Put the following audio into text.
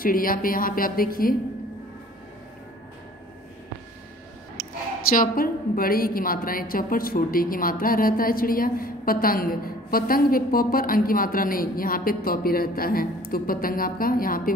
चिड़िया पे यहाँ पे आप देखिए च पर बड़ी की मात्रा नहीं, च पर छोटी की मात्रा रहता है चिड़िया। पतंग, पतंग पे प पर अंक की मात्रा नहीं, यहाँ पे त पे रहता है, तो पतंग आपका यहाँ पे।